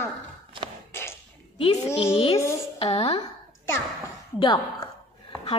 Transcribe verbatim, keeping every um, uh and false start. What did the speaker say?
This is a dog. Dog.